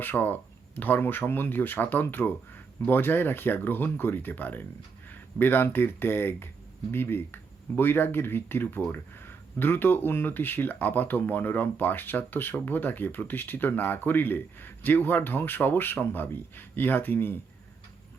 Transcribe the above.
স্ব ধর্ম সম্বন্ধীয় স্বাতন্ত্র্য বজায় রাখিয়া গ্রহণ করিতে পারেন। বেদান্তের ত্যাগ, বিবেক, বৈরাগ্যের ভিত্তির উপর দ্রুত উন্নতিশীল আপাত মনোরম পাশ্চাত্য সভ্যতাকে প্রতিষ্ঠিত না করিলে যে উহার ধ্বংস অবশ্যম্ভাবী, ইহা তিনি।